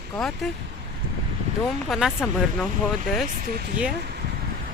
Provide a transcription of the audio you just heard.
Шукати дом Панаса Мирного. Десь тут є.